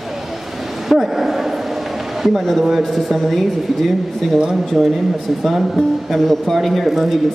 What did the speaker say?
Right. You might know the words to some of these. If you do, sing along, join in, have some fun. Have a little party here at Mohegan.